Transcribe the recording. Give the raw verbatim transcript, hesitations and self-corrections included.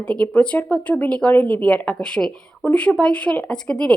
থেকে প্রচারপত্র বিলি করে লিবিয়ার আকাশে। উনিশশো বাইশ সালে আজকের দিনে।